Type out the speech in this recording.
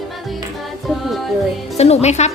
สนุกเลย สนุกไหมครับ